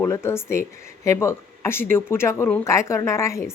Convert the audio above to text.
बोलत असते, हे बघ, अशी देवपूजा करून काय करणार आहेस?